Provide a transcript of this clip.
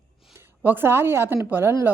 ఒకసారి అతని పొలంలో.